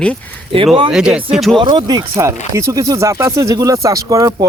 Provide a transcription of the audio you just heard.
এবং এই যে কিছু বড় দিক স্যার, কিছু কিছু জাত আছে যেগুলো চাষ করার পর।